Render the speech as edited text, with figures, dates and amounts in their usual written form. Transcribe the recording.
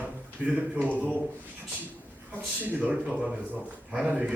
비례대표도 확실히 넓혀가면서 다양한 의견.